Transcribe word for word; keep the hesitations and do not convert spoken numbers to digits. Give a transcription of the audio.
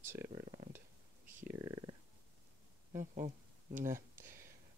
Say right around here. Oh, well, nah.